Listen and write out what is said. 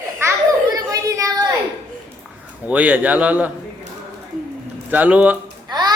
આખું પૂરું કોઈ દી ના હોય. હોય જ. હાલો હાલો, ચાલુ.